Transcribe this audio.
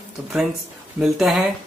तो फ्रेंड्स मिलते हैं।